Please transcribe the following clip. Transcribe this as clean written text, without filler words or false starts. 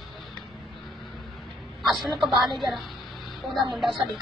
احسن اقبال اے جیہڑا، اوہدا منڈا ساڈی۔